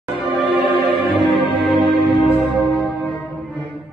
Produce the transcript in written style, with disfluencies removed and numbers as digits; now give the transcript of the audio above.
(no speech)